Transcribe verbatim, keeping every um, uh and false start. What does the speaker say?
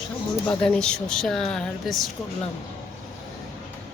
আমার বাগানের শসা হারভেস্ট করলাম।